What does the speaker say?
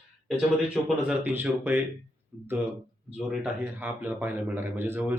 याच्यामध्ये 54,300 रुपये जो रेट आहे हा आपल्याला पाहायला मिळणार आहे. म्हणजे जवळ.